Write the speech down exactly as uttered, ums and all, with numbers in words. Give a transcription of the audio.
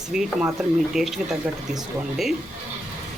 Sweet మాత్రం మీ టేస్ట్కి తగ్గట్టు తీసుకోండి.